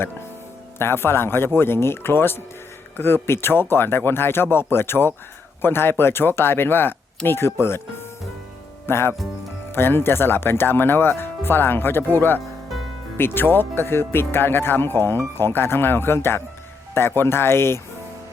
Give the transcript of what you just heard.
ด นะครับฝรั่งเขาจะพูดอย่างนี้ close ก็คือปิดโช้คก่อนแต่คนไทยชอบบอกเปิดโช้คคนไทยเปิดโช้คกลายเป็นว่านี่คือเปิด นะครับ เพราะฉะนั้นจะสลับกันจำมานะว่าฝรั่งเขาจะพูดว่า ปิดโช้คก็คือปิดการกระทำของการทำงานของเครื่องจักร แต่คนไทย